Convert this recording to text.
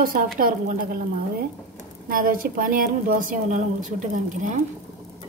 சாஃப்டாக இருக்கும் கொண்டக்கடலை மாவு. நான் அதை வச்சு பணியாரமும் தோசையும் ஒரு நாள் உங்களுக்கு சுட்டு காமிக்கிறேன்.